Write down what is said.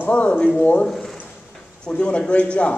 Her a reward for doing a great job.